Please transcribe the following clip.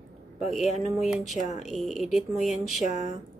Pag i-ano mo yan siya, i-edit mo yan siya.